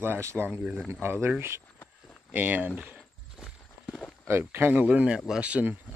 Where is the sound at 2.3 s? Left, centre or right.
Right.